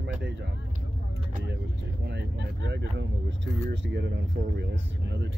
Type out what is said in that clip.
My day job. It was when I dragged it home, it was 2 years to get it on four wheels, another